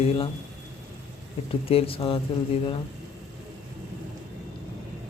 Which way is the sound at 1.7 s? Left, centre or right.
Left.